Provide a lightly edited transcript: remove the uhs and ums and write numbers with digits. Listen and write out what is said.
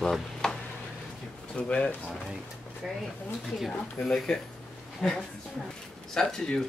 Club. Two beds. All right. Great, thank you. You like it? It's up to you.